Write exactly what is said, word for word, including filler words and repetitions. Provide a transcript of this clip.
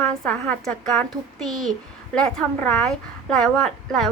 านสาหัสจากการทุบตีและทำร้ายหลายวันหลาย